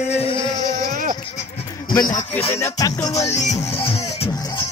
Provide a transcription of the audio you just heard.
மணக்குதுன பக்கவல்லி.